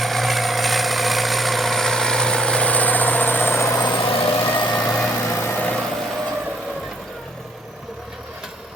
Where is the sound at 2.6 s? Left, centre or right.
Left.